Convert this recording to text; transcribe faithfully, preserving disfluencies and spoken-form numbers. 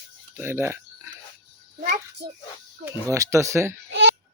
তো এটা বসতেছে।